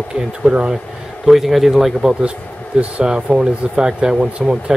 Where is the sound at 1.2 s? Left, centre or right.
Centre.